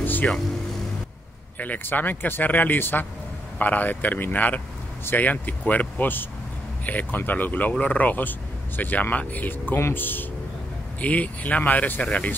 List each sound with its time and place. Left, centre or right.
0.0 s vehicle: left
1.6 s speech: left